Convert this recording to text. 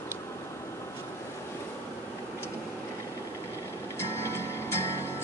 (no speech)